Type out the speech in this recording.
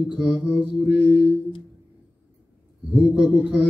Kahavure. Nuko ako kanya.